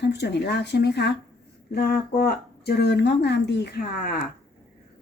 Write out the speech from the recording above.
ท่านผู้ชมเห็นรากใช่ไหมคะ รากก็เจริญงอกงามดีค่ะ